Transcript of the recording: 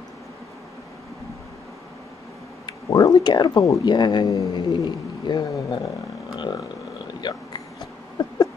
Whirly Catapult, yay! Yeah, yuck.